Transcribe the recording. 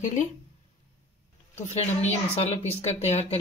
के लिए। तो फ्रेंड, हमने ये मसाला पीस कर तैयार कर।